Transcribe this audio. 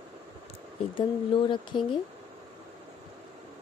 एकदम लो रखेंगे।